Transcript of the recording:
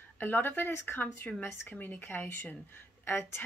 A lot of it has come through miscommunication.